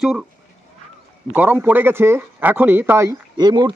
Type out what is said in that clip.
প্রচুর গরম পড়ে গেছে এখনই, তাই এই মুহূর্তে।